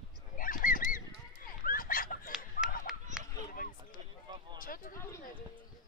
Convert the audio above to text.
Czemu ty do górnego nie idziesz?